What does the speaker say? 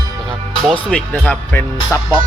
นะครับ Bostwick นะครับ เป็น sub box.